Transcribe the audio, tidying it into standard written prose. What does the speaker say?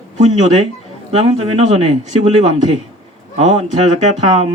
Punyo de, jemon tumi no jone, Sibuli Bhante. O, te jekke ta